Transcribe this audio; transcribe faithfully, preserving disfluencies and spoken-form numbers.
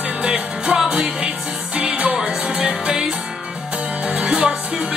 And they probably hate to see your stupid face. Your stupid.